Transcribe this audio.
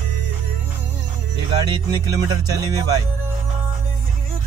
ये गाड़ी इतने किलोमीटर चली हुई भाई।